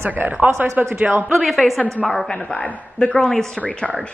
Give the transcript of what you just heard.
Are good. Also, I spoke to Jill. It'll be a FaceTime tomorrow kind of vibe. The girl needs to recharge.